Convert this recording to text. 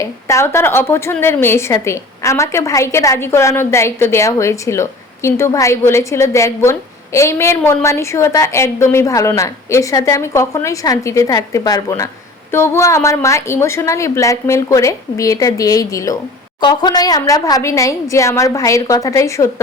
তাও তার অপছন্দের মেয়ের সাথে। আমাকে ভাইকে রাজি করানোর দায়িত্ব দেওয়া হয়েছিল, কিন্তু ভাই বলেছিল, দেখ বোন, এই মেয়ের মন মানসিকতা একদমই ভালো না, এর সাথে আমি কখনোই শান্তিতে থাকতে পারবো না। তবুও আমার মা ইমোশনালি ব্ল্যাকমেল করে বিয়েটা দিয়েই দিল। কখনোই আমরা ভাবি নাই যে আমার ভাইয়ের কথাটাই সত্য।